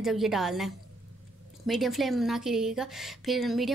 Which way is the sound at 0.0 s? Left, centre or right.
Centre.